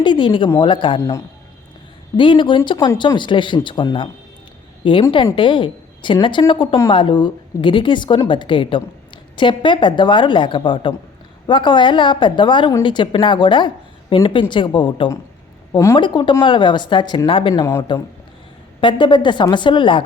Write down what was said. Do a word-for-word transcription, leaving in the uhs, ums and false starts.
దీనికి మూల కారణం? దీని గురించి కొంచెం విశ్లేషించుకుందాం. ఏమిటంటే చిన్న చిన్న కుటుంబాలు గిరిగీసుకొని బతికేయటం, చెప్పే పెద్దవారు లేకపోవటం, ఒకవేళ పెద్దవారు ఉండి చెప్పినా కూడా వినిపించకపోవటం, ఉమ్మడి కుటుంబాల వ్యవస్థ చిన్నాభిన్నం అవటం, పెద్ద పెద్ద సమస్యలు లేక.